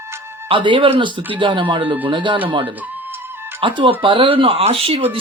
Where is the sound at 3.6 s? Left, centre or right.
Right.